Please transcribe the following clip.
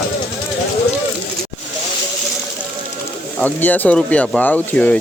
1100 રૂપિયા ભાવ થયો.